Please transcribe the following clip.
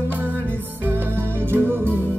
Sajo.